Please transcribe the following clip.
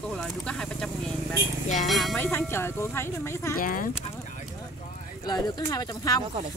Cô lời được có 200-300 ngàn bạn. Dạ. Mà mấy tháng trời cô thấy đó, mấy tháng. Dạ. Lời được có 200-300 không.